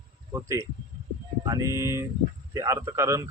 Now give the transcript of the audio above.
होते आणि ते अर्थकारण.